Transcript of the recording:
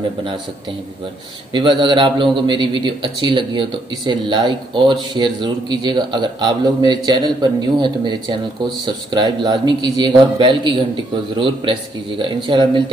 में बना सकते हैं। व्यूअर्स अगर आप लोगों को मेरी वीडियो अच्छी लगी हो तो इसे लाइक और शेयर ज़रूर कीजिएगा। अगर आप लोग मेरे चैनल पर न्यू हैं तो मेरे चैनल को सब्सक्राइब लाजमी कीजिएगा और बेल की घंटी को ज़रूर प्रेस कीजिएगा। इंशाल्लाह मिलते।